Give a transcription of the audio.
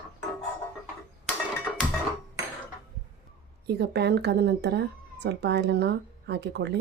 ಈಗ ಪ್ಯಾನ್ ಕಾದ ನಂತರ ಸ್ವಲ್ಪ ಆಯಿಲನ್ನು ಹಾಕಿಕೊಳ್ಳಿ.